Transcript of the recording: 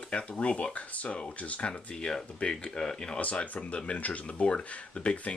At the rulebook, so which is kind of the big, you know, aside from the miniatures and the board, the big thing.